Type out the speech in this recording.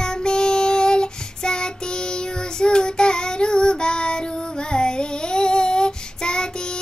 ಮೇಲೆ ಸತಿಯು ಸುತರು ಬರುವರೇ. ಸತಿ.